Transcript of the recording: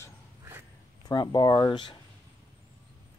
Front bars.